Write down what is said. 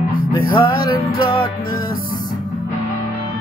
They hide in darkness.